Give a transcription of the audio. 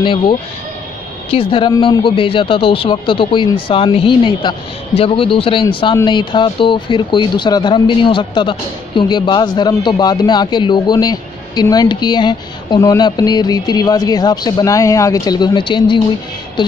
ने वो किस धर्म में उनको भेजा था? तो उस वक्त तो कोई इंसान ही नहीं था। जब कोई दूसरा इंसान नहीं था तो फिर कोई दूसरा धर्म भी नहीं हो सकता था, क्योंकि बाज़ धर्म तो बाद में आके लोगों ने इन्वेंट किए हैं, उन्होंने अपनी रीति रिवाज के हिसाब से बनाए हैं, आगे चल के उसमें चेंजिंग हुई। तो।